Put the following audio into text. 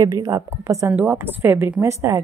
Fabric आपको पसंद हो आप उस फैब्रिक में इस तरह।